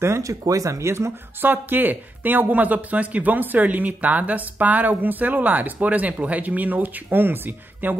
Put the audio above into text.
Bastante coisa mesmo, só que tem algumas opções que vão ser limitadas para alguns celulares. Por exemplo, o Redmi Note 11 tem